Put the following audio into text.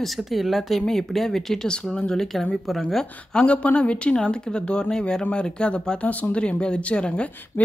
விஷயத்தை எல்லாத்தையுமே எப்படியா வெற்றிட்டு சொல்லணும்னு சொல்லி கிளம்பி போகிறாங்க. அங்கே போனால் வெற்றி நடந்துக்கிற தோரணை வேற மாதிரி இருக்குது. அதை பார்த்தா சுந்தரி எம்பி அதிர்ச்சி வராங்க.